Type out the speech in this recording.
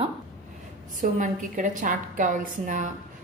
so మనకి ఇక్కడ chat కావాల్సిన